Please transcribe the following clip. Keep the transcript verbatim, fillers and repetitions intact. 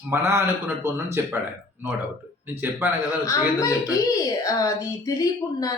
మన అనుకున్నట్టు అని చెప్పాడు ఆయన, నో డౌట్. నేను చెప్పాను కదా, నువ్వు ఆ చేయొద్దని చెప్పాను. అమ్మాయికి అది తెలియకుండా.